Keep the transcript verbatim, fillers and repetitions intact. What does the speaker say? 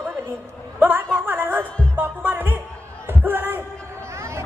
ไม่เป็นดีมันหมายความว่าอะไรฮะบอกกูมาเดี๋ยวนี้ คืออะไร